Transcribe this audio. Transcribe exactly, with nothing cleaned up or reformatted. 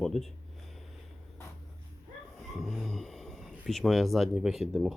Ходить. Піч має задній вихід димоходу.